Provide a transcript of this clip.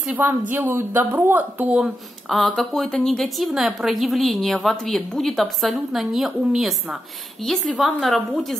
Если вам делают добро, то какое-то негативное проявление в ответ будет абсолютно неуместно. Если вам на работе